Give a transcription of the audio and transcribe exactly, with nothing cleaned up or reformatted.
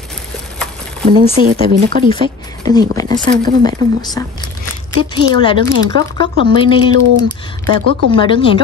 Mình đang sale tại vì nó có defect. Đơn hàng của bạn đã xong, cảm ơn bạn ủng hộ shop. Tiếp theo là đơn hàng rất rất là mini luôn. Và cuối cùng là đơn hàng.